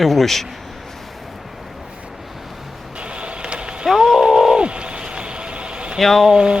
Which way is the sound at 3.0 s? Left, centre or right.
Right.